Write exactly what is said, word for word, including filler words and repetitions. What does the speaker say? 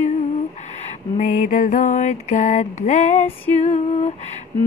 May the Lord God bless you.